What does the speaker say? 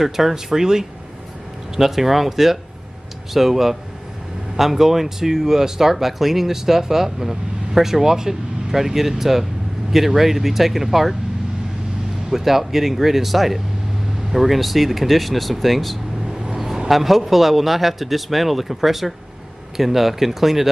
Turns freely. There's nothing wrong with it. So I'm going to start by cleaning this stuff up. I'm going to pressure wash it, try to get it ready to be taken apart without getting grit inside it. And we're going to see the condition of some things. I'm hopeful I will not have to dismantle the compressor. Can clean it